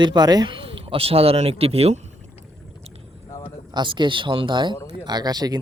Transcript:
নদীর পাড়ে অসাধারণ একটি ভিউ। আজকে সন্ধ্যায় আকাশে কিন্তু।